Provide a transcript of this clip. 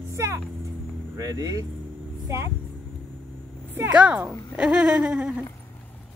Set. Ready? Set. Set. Go.